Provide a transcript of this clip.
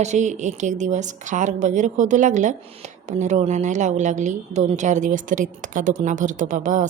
अशी एक एक दिवस खार वगैरे खोदू लागलं, पण रोवणा नाही लावू लागली. 2-4 दिवस तर इतका दुखणा भरतो बाबा.